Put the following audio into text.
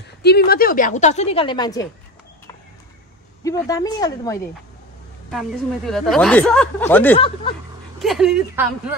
तिमी मात्रै हो भ्यागुता जस्तो निकाल्ने मान्छे। तिम्रो दामी निकाल्दै त मैले। कामदैछु म तिमीलाई तर। भन्दी। त्यहाँनिर थाम्नु।